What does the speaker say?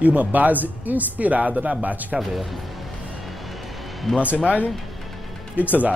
E uma base inspirada na Batcaverna. Lança a imagem. O que vocês acham?